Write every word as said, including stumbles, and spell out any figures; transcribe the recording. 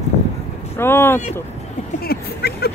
Pronto.